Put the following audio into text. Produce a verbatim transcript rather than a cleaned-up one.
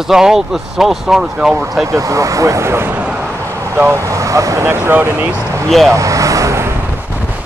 The whole this whole storm is going to overtake us real quick here. So up to the next road and east? Yeah.